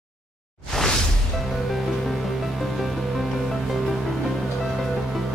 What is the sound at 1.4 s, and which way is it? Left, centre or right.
Music, centre.